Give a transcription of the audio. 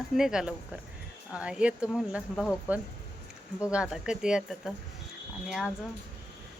निघा लवकर. येतो म्हणलं भाऊ पण, बघू आता कधी येतात. आणि अजून.